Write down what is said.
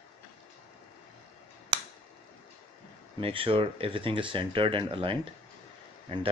Make sure everything is centered and aligned, and